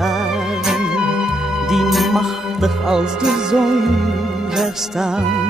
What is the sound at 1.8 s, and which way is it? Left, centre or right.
Music, centre.